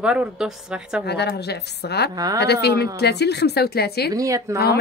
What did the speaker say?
وردوه في الصغار حتى هو. هذا راه رجع في الصغار. هذا فيه من 30 ل 35. بنياتنا.